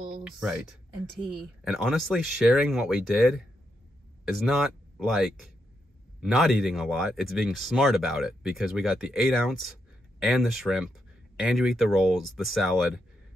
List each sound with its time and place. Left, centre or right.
0.2 s speech: centre